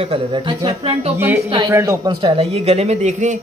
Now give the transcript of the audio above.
Colour है, ठीक है। Front open ये front open style है। ये गले में देख रहे हैं।